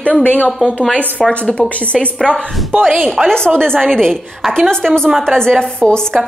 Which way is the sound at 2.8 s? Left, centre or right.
Centre.